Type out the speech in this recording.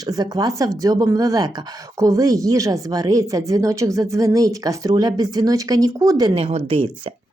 Заклацав дзьобом лелека. Коли їжа звариться, дзвіночок задзвенить, каструля без дзвіночка нікуди не годиться.